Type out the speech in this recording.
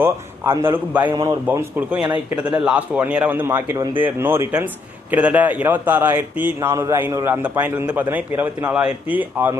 அந்த அளவுக்கு பயங்கரமான ஒரு பவுன்ஸ் கொடுக்கும். ஏன்னா கிட்டத்தட்ட லாஸ்ட் ஒன் இயராக வந்து மார்க்கெட் வந்து நோ ரிட்டர்ன்ஸ். கிட்டத்தட்ட 26,400 500 அந்த பாயிண்ட்லேருந்து பார்த்தீங்கன்னா இப்போ 24,600.